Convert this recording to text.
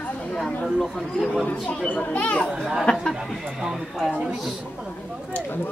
हाम्रो लोखनतिर पनि छिटो गरेर बिहा पाउनु पाइहालोस्।